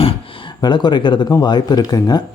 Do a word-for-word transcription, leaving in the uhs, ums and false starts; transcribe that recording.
விலை குறைக்கிறதுக்கும் வாய்ப்பு இருக்குங்க.